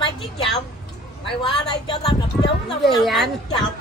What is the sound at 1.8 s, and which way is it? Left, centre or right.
Speech, centre.